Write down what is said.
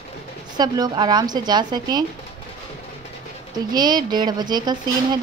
सब लोग आराम से जा सकें। तो ये 1:30 बजे का सीन है।